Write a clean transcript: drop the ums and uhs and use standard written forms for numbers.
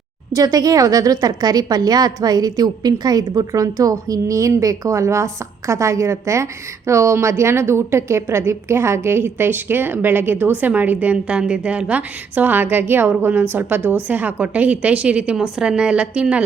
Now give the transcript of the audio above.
ಜೊತೆಗೆ ಯಾವುದಾದ್ರೂ ತರಕಾರಿ ಪಲ್ಯ ಅಥವಾ ಈ ರೀತಿ ಉಪ್ಪಿನಕಾಯಿ ಇದ್ಬಿಟ್ರು ಅಂತೂ ಇನ್ನೇನು ಬೇಕು ಅಲ್ವಾ, ಸಖತ್ತಾಗಿರುತ್ತೆ. ಸೊ ಮಧ್ಯಾಹ್ನದ ಊಟಕ್ಕೆ ಪ್ರದೀಪ್ಗೆ ಹಾಗೆ ಹಿತೈಷ್ಗೆ ಬೆಳಗ್ಗೆ ದೋಸೆ ಮಾಡಿದ್ದೆ ಅಂತ ಅಂದಿದ್ದೆ ಅಲ್ವಾ. ಸೊ ಹಾಗಾಗಿ ಅವ್ರಿಗೊಂದೊಂದು ಸ್ವಲ್ಪ ದೋಸೆ ಹಾಕೊಟ್ಟೆ. ಹಿತೈಷ್ ಈ ರೀತಿ ಮೊಸರನ್ನ ಎಲ್ಲ ತಿನ್ನಲ್ಲ.